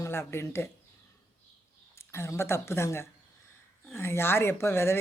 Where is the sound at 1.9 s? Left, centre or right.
Left.